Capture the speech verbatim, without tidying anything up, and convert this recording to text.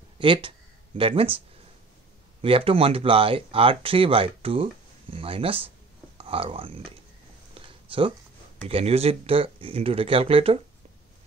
eight. That means we have to multiply R three by two minus R one D. So you can use it the, into the calculator.